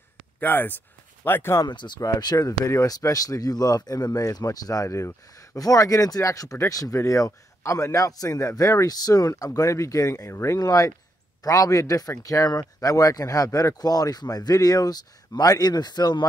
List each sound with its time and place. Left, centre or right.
0.4 s speech: left
1.7 s speech: left
2.0 s speech: left
5.6 s speech: left